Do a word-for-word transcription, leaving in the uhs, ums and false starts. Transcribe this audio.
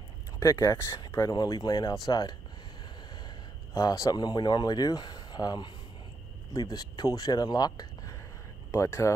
Pickaxe, you probably don't wanna leave laying outside. Uh, something we normally do, um, leave this tool shed unlocked, but uh,